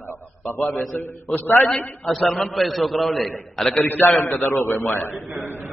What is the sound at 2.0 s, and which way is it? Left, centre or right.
A man's voice, centre.